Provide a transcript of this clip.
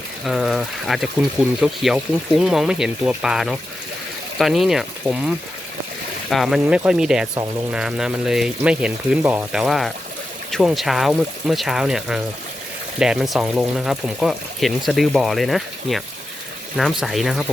อาจจะขุ่นๆเขียวๆฟุ้งๆมองไม่เห็นตัวปลาเนาะ ตอนนี้เนี่ยผม มันไม่ค่อยมีแดดส่องลงน้ำนะมันเลยไม่เห็นพื้นบ่อแต่ว่า ช่วงเช้าเมื่อเช้าเนี่ย แดดมันส่องลงนะครับผมก็เห็นสะดือบ่อเลยนะเนี่ย น้ำใสนะครับ